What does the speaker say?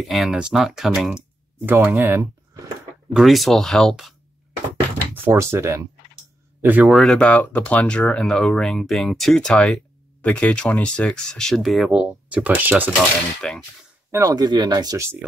And it's not going in, grease will help force it in. If you're worried about the plunger and the O-ring being too tight, the K26 should be able to push just about anything, and it'll give you a nicer seal.